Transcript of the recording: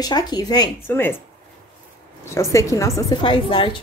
Deixar aqui, vem, isso mesmo. Deixa eu sei que não, senão você faz arte.